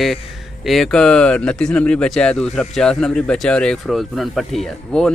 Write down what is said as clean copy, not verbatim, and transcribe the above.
एक 29 नंबरी बच्चा है, दूसरा 50 नंबरी बच्चा है और एक फिरोजपुर पट्टी है। वो।